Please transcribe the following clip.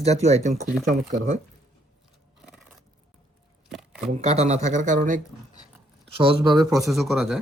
জাতীয় আইটেম খুবই চমৎকার হয় এবং কাটা না থাকার কারণে সহজভাবে প্রসেসও করা যায়।